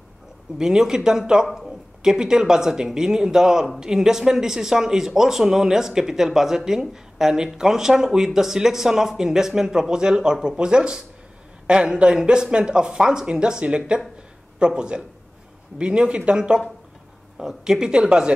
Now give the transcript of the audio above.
বিনিয়োগ সিদ্ধান্তক capital budgeting. The investment decision is also known as capital budgeting, and it concerned with the selection of investment proposal or proposals and the investment of funds in the selected proposal. বিনিয়োগ সিদ্ধান্তক capital budget.